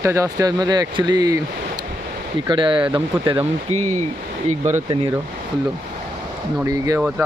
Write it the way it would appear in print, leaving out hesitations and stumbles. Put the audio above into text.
ಜಾಸ್ತಿ ಆದಮೇಲೆ ಆ್ಯಕ್ಚುಲಿ ಈ ಕಡೆ ದಮ್ಕುತ್ತೆ, ದಮ್ಕಿ ಈಗ ಬರುತ್ತೆ ನೀರು ಫುಲ್ಲು. ನೋಡಿ, ಹೀಗೆ ಹೋದ್ರೆ.